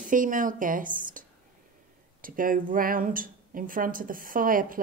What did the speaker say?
Female guest to go round in front of the fireplace.